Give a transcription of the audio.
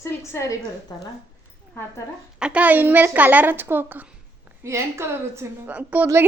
Silk sari ಬರುತ್ತಲ್ಲ, ಆ ಥರ. ಅಕ್ಕ, ಇನ್ಮೇಲೆ ಕಲರ್ ಹಚ್ಕೋ ಅಕ್ಕ. ಏನ್ ಕಲರ್ ಚಿನ್ನ? ಕೂದ್ಲಿಗೆ.